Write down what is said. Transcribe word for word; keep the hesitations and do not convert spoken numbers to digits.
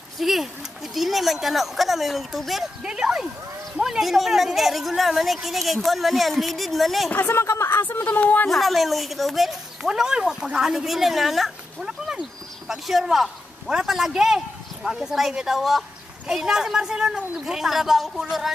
Sige. Dili man kana kana may mga tubil. Dili oy. Mo ni Dili man kay regular man eh kini kay kuan man eh unleaded man eh. Asa man ka asa man ka manguha na? Muna may mga kitubil. Wala oy, wa pagani Tubilan na na. Wala pa man. Pag sure ba? Wala pa lagi. Pantay bitaw ah. Ay na si Marcelo no Green ra ba ang kulor?